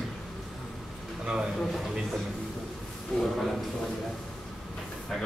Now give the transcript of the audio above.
No, el internet.